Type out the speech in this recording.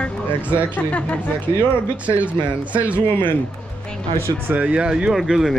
Exactly. You're a good salesman, saleswoman, I should say. Yeah, you are good in